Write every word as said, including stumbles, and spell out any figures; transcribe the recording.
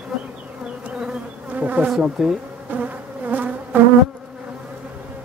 Pour patienter.